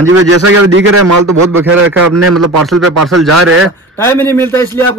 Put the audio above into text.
जी भैया, जैसा कि आप दिख रहे हैं माल तो बहुत बखेरा रखा है आपने, मतलब पार्सल पे पार्सल जा रहे हैं, टाइम ही नहीं मिलता, इसलिए आपको।